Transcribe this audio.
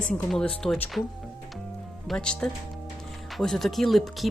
Листочку. Бачите? Ось отакі липкі.